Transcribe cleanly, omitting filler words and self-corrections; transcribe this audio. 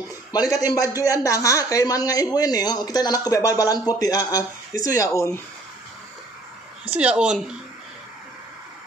Malingkat in badju' yan dang, ha? Kay man nga ibu ini, oh. Kita' in anak ku biya' balbalan puti'. Hisiyu yaun? Hisiyu yaun?